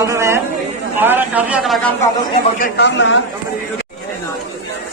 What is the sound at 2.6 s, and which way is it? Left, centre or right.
Speech, left.